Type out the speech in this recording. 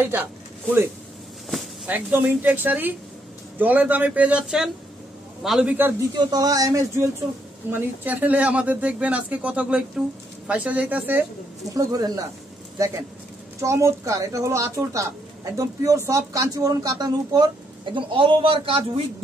শাড়িটা খুলে একদম ইনটেক শাড়ি জলের দামে পেয়ে যাচ্ছেন। মালবিকার দ্বিতীয় তলা MS jewels মানে চ্যানেলে আমাদের দেখবেন। আজকে কথাগুলো একটু ফাইসা যাইতাছে, মনে করেন না। দেখেন চমৎকার, এটা হলো আঁচলটা, একদম পিওর সফট কাঞ্চিভরম কাতান উপর, একদম অল ওভার কাজ উইথ।